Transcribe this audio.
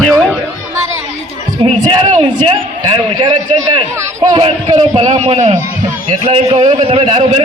એવું ઊંચા રે ઊંચા. તાણ હોશિયાર જ છે ને તાણ. હું વાત કરો ભલા મને. એટલે એમ કહું કે તમે દારૂ બંધ.